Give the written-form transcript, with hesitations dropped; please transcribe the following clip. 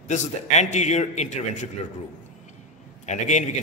This is the anterior interventricular groove. And again, we can